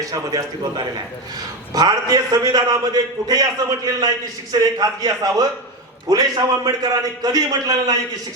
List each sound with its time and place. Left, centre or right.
0.0 s a man's voice: right
1.7 s a man's voice: right